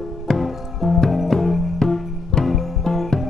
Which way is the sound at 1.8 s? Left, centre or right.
Centre.